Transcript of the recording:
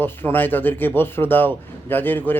বস্ত্র নাই তাদেরকে বস্ত্র দাও, যাদের ঘরে।